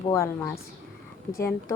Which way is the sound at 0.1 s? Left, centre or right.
Centre.